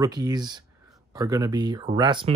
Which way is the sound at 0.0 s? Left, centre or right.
Centre.